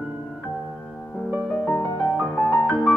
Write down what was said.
(no speech)